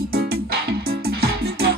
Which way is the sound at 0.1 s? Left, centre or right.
Right.